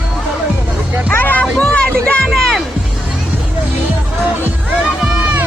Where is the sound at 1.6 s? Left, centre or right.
Left.